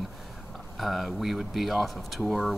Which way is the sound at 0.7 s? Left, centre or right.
Centre.